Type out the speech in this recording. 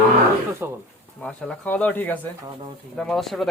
সুস্থ সবল। মাশাআল্লাহ, খাওয়া দাওয়া ঠিক আছে। খাওয়া দাওয়া ঠিক। এটা মাদার।